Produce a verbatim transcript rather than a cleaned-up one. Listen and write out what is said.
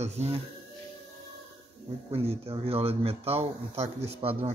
Muito bonita, é uma virola de metal, um taco desse padrão.